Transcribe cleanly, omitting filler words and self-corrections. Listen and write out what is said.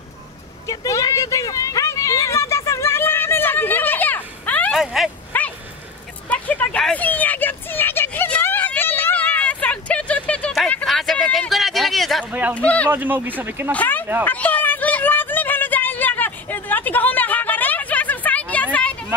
के दैया के दैया है निर्लज्जा सब लाज नहीं लगी भैया। है है देखी त के छिया के छिया के घिना गेला सब ठेचो ठेचो। आ सब के केनको राति लगी छ भैया निर्लज मौगी सब केना आ तोरा लाज नहीं भेलो जाय अथी गांव में हा करे सब साइड या साइड।